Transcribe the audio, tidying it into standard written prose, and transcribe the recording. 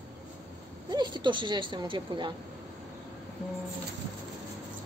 Δεν έχει και τόση ζέστη όμως για πουλιά.